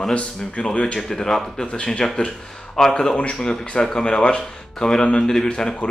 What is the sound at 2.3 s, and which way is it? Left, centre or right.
Speech, centre.